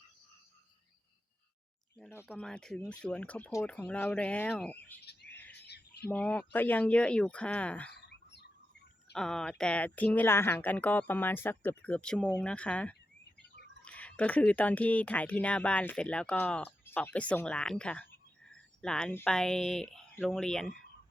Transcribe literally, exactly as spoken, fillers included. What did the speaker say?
แล้วเราก็มาถึงสวนข้าวโพดของเราแล้ว หมอกก็ยังเยอะอยู่ค่ะ เอ่อแต่ทิ้งเวลาห่างกันก็ประมาณสักเกือบเกือบชั่วโมงนะคะ ก็คือตอนที่ถ่ายที่หน้าบ้านเสร็จแล้วก็ออกไปส่งหลานค่ะ หลานไป โรงเรียน